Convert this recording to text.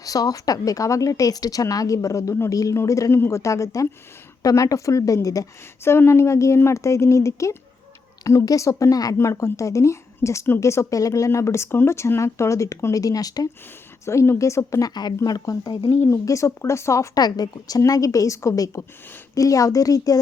Soft ಆಗಬೇಕು, ಆವಾಗಲೇ taste ಚೆನ್ನಾಗಿ ಬರೋದು. ನೋಡಿ, ಇಲ್ಲಿ ನೋಡಿದರೆ ನಿಮ್ಗೆ ಗೊತ್ತಾಗುತ್ತೆ, ಟೊಮ್ಯಾಟೊ ಫುಲ್ ಬೆಂದಿದೆ. ಸೊ ನಾನಿವಾಗ ಏನು ಮಾಡ್ತಾಯಿದ್ದೀನಿ, ಇದಕ್ಕೆ ನುಗ್ಗೆ ಸೊಪ್ಪನ್ನು ಆ್ಯಡ್ ಮಾಡ್ಕೊತಾ ಇದ್ದೀನಿ. ಜಸ್ಟ್ ನುಗ್ಗೆ ಸೊಪ್ಪು ಎಲೆಗಳನ್ನು ಬಿಡಿಸ್ಕೊಂಡು ಚೆನ್ನಾಗಿ ತೊಳೆದಿಟ್ಕೊಂಡಿದ್ದೀನಿ ಅಷ್ಟೇ. ಸೊ ಈ ನುಗ್ಗೆ ಸೊಪ್ಪನ್ನು ಆ್ಯಡ್ ಮಾಡ್ಕೊತಾ ಇದ್ದೀನಿ. ಈ ನುಗ್ಗೆ ಸೊಪ್ಪು ಕೂಡ ಸಾಫ್ಟ್ ಆಗಬೇಕು, ಚೆನ್ನಾಗಿ ಬೇಯಿಸ್ಕೋಬೇಕು. ಇಲ್ಲಿ ಯಾವುದೇ ರೀತಿಯಾದ.